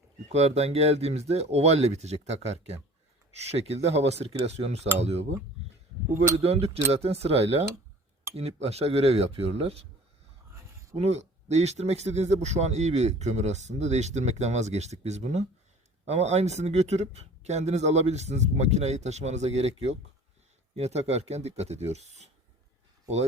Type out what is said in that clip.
Yukarıdan geldiğimizde ovalle bitecek takarken. Şu şekilde hava sirkülasyonunu sağlıyor bu. Bu böyle döndükçe zaten sırayla inip aşağı görev yapıyorlar. Bunu değiştirmek istediğinizde bu şu an iyi bir kömür aslında. Değiştirmekten vazgeçtik biz bunu. Ama aynısını götürüp kendiniz alabilirsiniz. Bu makineyi taşımanıza gerek yok. Yine takarken dikkat ediyoruz. Olay.